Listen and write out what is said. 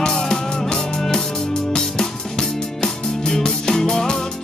Do what you want.